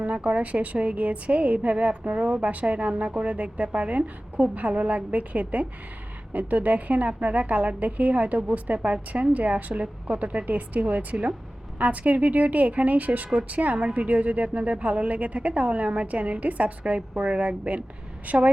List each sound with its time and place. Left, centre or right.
0.0 s a woman's voice: right